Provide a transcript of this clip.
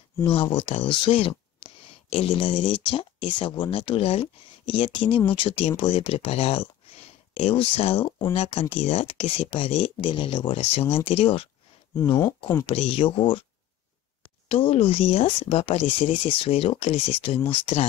No ha botado suero. El de la derecha es sabor natural y ya tiene mucho tiempo de preparado. He usado una cantidad que separé de la elaboración anterior. No compré yogur. Todos los días va a aparecer ese suero que les estoy mostrando.